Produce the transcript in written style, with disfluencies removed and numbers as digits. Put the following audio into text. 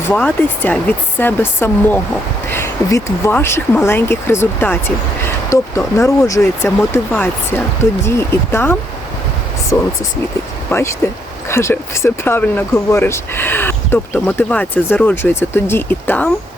Мотивуватися від себе самого, від ваших маленьких результатів. Тобто народжується мотивація тоді і там, сонце світить, бачите? Каже, все правильно говориш. Тобто мотивація зароджується тоді і там,